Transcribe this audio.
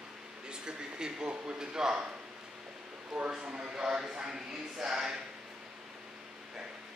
These could be people with a dog. Of course, when my dog is on the inside, okay.